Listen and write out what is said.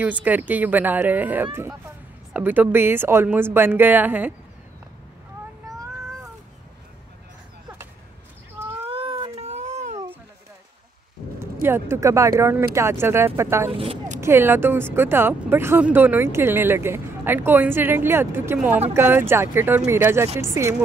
Use करके ये बना रहे हैं अभी। अभी तो बेस ऑलमोस्ट बन गया है। ये अत्तू का बैकग्राउंड में क्या चल रहा है पता नहीं, खेलना तो उसको था बट हम दोनों ही खेलने लगे। एंड कोइंसिडेंटली अत्तू के मॉम का जैकेट और मेरा जैकेट सेम।